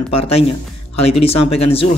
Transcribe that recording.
Partainya. Hal itu disampaikan Zul.